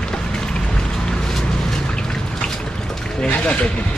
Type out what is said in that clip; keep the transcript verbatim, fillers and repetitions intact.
배신다, 배신.